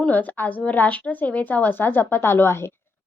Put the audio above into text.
आजवर राष्ट्रसेवेचा वसा जपत आलो आहे.